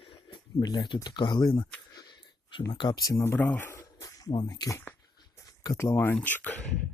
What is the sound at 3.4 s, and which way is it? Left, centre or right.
Speech, left.